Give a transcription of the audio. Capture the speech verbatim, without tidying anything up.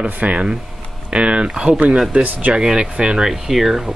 A fan, and hoping that this gigantic fan right here.